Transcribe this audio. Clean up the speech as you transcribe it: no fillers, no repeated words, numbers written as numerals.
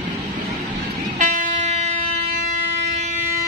(no speech)